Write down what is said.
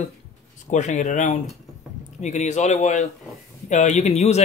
Squashing it around. You can use olive oil. You can use